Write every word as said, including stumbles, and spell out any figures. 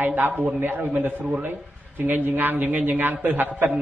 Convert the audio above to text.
ឯងដើរបួននាក់វាមិនទៅស្រួលអី ចងេងចងាងចងេងចងាងទៅហាក់តិន។